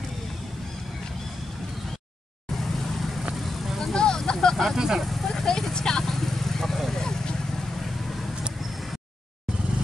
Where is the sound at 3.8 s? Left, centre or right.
Centre.